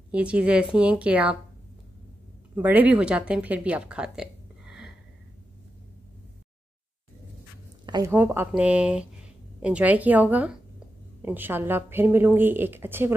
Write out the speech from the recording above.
ये चीज़ें ऐसी हैं कि आप बड़े भी हो जाते हैं फिर भी आप खाते हैं। I hope आपने एंजॉय किया होगा। इंशाल्लाह फिर मिलूँगी एक अच्छे।